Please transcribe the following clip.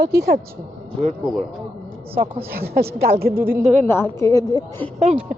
কি খাচ্ছ? ব্রেড পকোড়া। সকাল সকাল, কালকে দুদিন ধরে না খেয়ে দে।